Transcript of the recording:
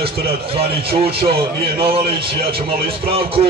Neštora zvani Čučo, nije Novalić, ja ću malo ispravku.